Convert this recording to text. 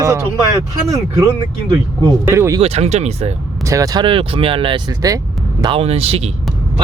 그래서 정말 타는 그런 느낌도 있고. 그리고 이거의 장점이 있어요. 제가 차를 구매하려 했을 때 나오는 시기.